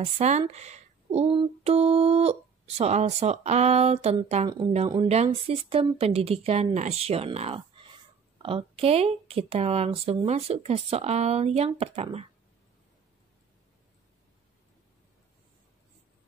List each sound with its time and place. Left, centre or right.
0.0 s speech: right